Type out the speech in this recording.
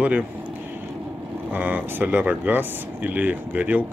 Солярогаз или горелка.